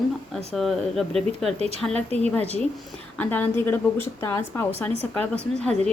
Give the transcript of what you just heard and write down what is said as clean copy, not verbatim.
असं रबरबीत करते, छान लागते ही भाजी. आणि त्यानंतर इकडं बघू शकता, आज पावसाने सकाळपासूनच हजेरी.